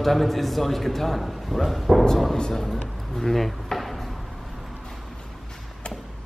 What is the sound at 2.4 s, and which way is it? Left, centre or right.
Speech, centre.